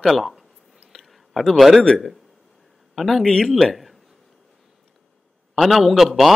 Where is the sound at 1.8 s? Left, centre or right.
Centre.